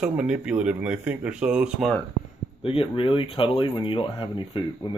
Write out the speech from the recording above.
So manipulative, and they think they're so smart. They get really cuddly when you don't have any food. When